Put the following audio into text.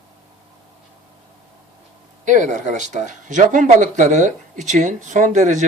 Evet arkadaşlar, Japon balıkları için son derece